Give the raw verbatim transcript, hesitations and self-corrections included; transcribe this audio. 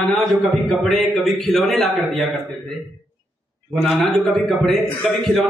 नाना जो कभी कपड़े कभी खिलौने ला कर दिया करते थे, वो नाना जो कभी कपड़े कभी खिलौने।